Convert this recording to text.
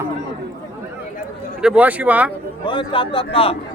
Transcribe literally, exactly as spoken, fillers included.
এটা বয়স কি বা?